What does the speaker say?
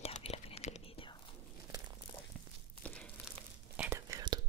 Alla fine del video. È davvero tutto.